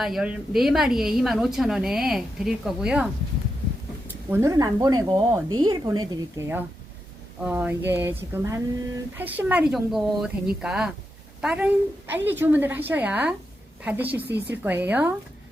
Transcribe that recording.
14마리에 25,000원에 드릴 거고요. 오늘은 안 보내고 내일 보내드릴게요. 이게 지금 한 80마리 정도 되니까 빨리 주문을 하셔야 받으실 수 있을 거예요.